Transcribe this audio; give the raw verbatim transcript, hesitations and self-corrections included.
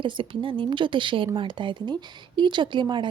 ರೆಸಿಪಿನ ನಿಮ್ಮ ಜೊತೆ ಶೇರ್ ಮಾಡ್ತಾ ಇದ್ದೀನಿ. ಈ ಚಕ್ಲಿ ಮಾಡೋಕ್ಕೆ.